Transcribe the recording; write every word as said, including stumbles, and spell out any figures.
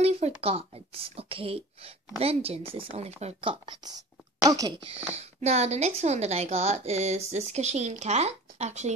Only for gods, okay? Vengeance is only for gods. Okay, now the next one that I got is this Kasheen cat. Actually,